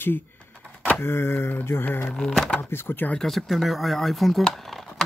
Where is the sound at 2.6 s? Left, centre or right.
Left.